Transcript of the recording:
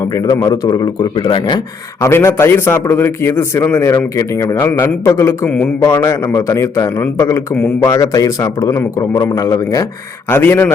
அப்படின்றத மருத்துவர்கள் குறிப்பிடுறாங்க. அப்படின்னா தயிர் சாப்பிடுவதற்கு எது சிறந்த நேரம்னு கேட்டிங்க அப்படின்னா, நண்பகலுக்கு முன்பான நம்ம நண்பகலுக்கு முன்பாக தயிர் சாப்பிடுவது நமக்கு ரொம்ப ரொம்ப நல்லதுங்க. அது என்ன?